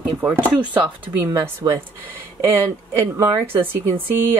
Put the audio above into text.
Looking for too soft to be messed with, and it marks, as you can see.